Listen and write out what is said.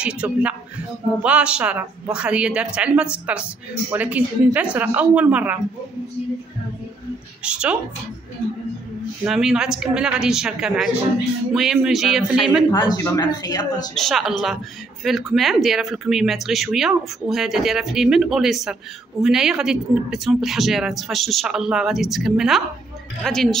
شي توب، لا مباشرة. واخا هي دارت علمه الطرس ولكن تنبات راه أول مرة. شفتوا؟ مين غتكملها غادي نشاركها معكم. المهم جاية في اليمين نجيبها مع الخياط ان شاء الله. في الكمام دايرة في الكميمات غير شوية، وهذا دايرة في اليمين واليسار، وهنايا غادي تنبتهم بالحجيرات. فاش ان شاء الله غادي تكملها غادي.